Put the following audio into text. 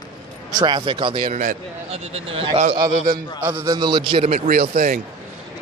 Traffic on the internet. Yeah, other than the legitimate real thing.